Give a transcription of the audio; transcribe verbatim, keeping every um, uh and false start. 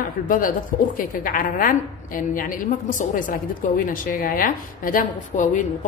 Xulbada dadka urkay kaga cararaan, yani ilmaha ma soo uraysa, laakiin dadka waaweynaan sheegayaa, maadaama qofka waaweyn uu.